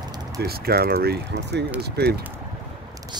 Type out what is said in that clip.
This gallery, I think, has been